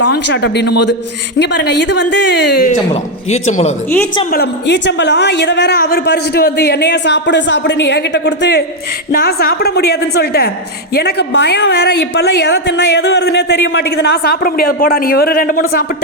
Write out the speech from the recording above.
Long shot அப்படின்னும் போது இங்கே பாருங்க, இது வந்து ஈச்சம்பழம். ஈச்சம்பழம் அது. ஈச்சம்பழம். இதை வேற அவர் பறிச்சுட்டு வந்து என்னைய சாப்பிடு சாப்பிடுன்னு என்கிட்ட கொடுத்து நான் சாப்பிட முடியாதுன்னு சொல்லிட்டேன். எனக்கு பயம் வேற, இப்பெல்லாம் எதை தின்னா எது வருதுன்னே தெரிய மாட்டேங்குது. நான் சாப்பிட முடியாது போடா, நீ ஒரு 2-3 சாப்பிட்டு.